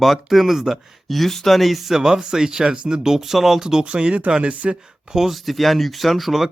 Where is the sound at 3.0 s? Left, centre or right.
Centre.